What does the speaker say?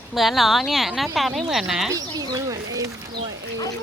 เหมือนเหรอเนี่ย หน้าตาไม่เหมือนนะ ปีกมันเหมือนไอ้บอยไอ้